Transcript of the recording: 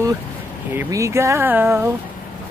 Here we go.